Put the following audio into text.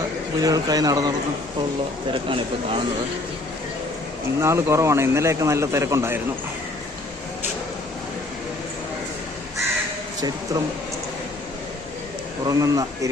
പൂജകൾക്കായി നടന്നപ്പോഴുള്ള തിരക്കാണ് ഇപ്പോൾ കാണുന്നത്. ഇന്നാൾ കുറവാണ്, ഇന്നലെയൊക്കെ നല്ല തിരക്കുണ്ടായിരുന്നു. ചരിത്രം ഉറങ്ങുന്ന.